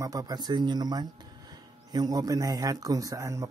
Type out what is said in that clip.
Mapapansin nyo naman yung open hi-hat kung saan.